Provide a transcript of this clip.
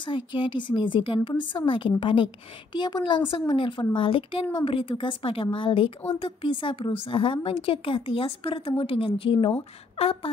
Saja di sini Zidan pun semakin panik. Dia pun langsung menelpon Malik dan memberi tugas pada Malik untuk bisa berusaha mencegah Tias bertemu dengan Gino. Apa.